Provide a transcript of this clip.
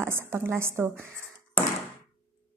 Sa panglasto.